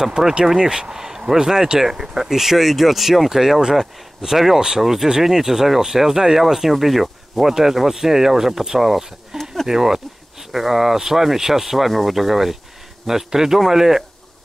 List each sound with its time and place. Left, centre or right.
0.2 s speech: centre
0.6 s speech: right; by 9.0 s centre
9.3 s a sound: centre
9.7 s speech: centre